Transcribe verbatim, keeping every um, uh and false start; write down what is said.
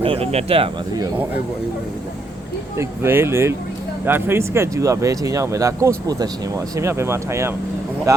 အဲ့တော့မြန်တက်ရမှာတတိယ ဟောအေးပေါ့အေးပေါ့အေးပေါ့။ တိတ်ဘဲလေဒါ train schedule ကဘယ်ချိန်ရောက်မလဲဒါ coach position ပေါ့အရှင်မြတ်ဘယ်မှာထိုင်ရမှာဒါ။